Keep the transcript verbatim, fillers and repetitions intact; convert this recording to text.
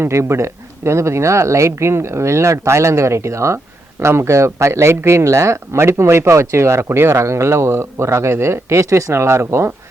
ரிப்புடு. இது வந்து பார்த்திங்கன்னா லைட் க்ரீன் வெளிநாட்டு தாய்லாந்து வெரைட்டி தான். நமக்கு ப லைட் க்ரீனில் மடிப்பு மடிப்பாக வச்சு வரக்கூடிய ரகங்களில் ஒரு ரகம் இது. டேஸ்ட் வைஸ் நல்லாயிருக்கும்.